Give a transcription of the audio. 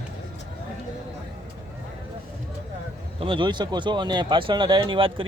તમે જોઈ શકો છો. અને પાછળના ટાયરની વાત કરીએ.